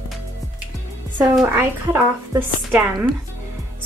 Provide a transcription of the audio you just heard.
So I cut off the stem.